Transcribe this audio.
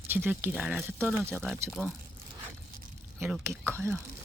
지들끼리 알아서 떨어져 가지고 이렇게 커요.